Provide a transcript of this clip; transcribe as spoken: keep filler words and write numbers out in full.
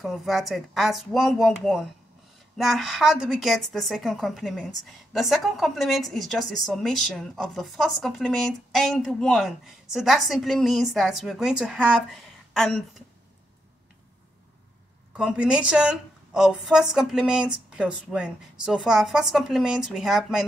Converted as one one one. Now, how do we get the second complement? The second complement is just a summation of the first complement and one. So that simply means that we're going to have a combination of first complement plus one. So for our first complement, we have minus